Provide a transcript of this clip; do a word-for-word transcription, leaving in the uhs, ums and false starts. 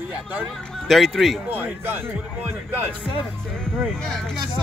Yeah, thirty? thirty-three. Come on, you done. twenty more, you done. Seven. thirty-three. Yeah, yes.